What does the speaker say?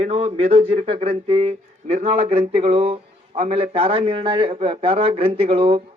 ಏನು ಮೇದೋಜೀರಕ ಗ್ರಂಥಿ, ನಿರ್ನಾಳ ಗ್ರಂಥಿಗಳು, ಆಮೇಲೆ ಪ್ಯಾರಾ ಗ್ರಂಥಿಗಳು.